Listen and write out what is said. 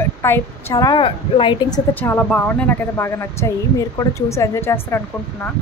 Type చాలా lightings అయితే చాలా బాగున్నాయి, నాకైతే బాగా నచ్చాయి. మీరు కూడా చూసి ఎంజాయ్ చేస్తారు అనుకుంటున్నా.